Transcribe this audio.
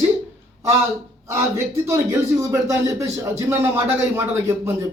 ఆ వ్యక్తితో గెలిచి చూపెడతా అని చెప్పేసి చిన్న మాటగా ఈ మాట నాకు చెప్పమని చెప్పి.